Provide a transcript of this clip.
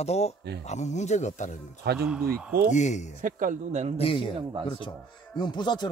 예. 아무 문제가 없다는 거죠. 과정도 있고 예, 예. 색깔도 내는 예, 예. 신경도 안 그렇죠. 쓰고. 이건 부사처럼.